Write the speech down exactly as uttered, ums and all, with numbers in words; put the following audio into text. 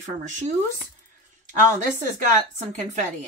From her shoes. Oh, this has got some confetti.